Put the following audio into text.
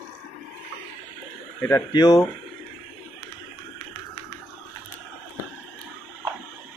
ଏଟା ଟ୍ୟୁବ୍।